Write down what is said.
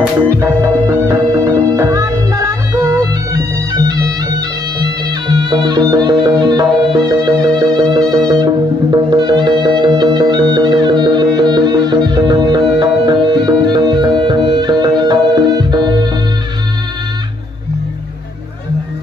Andalanku.